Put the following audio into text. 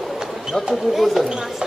Na co to.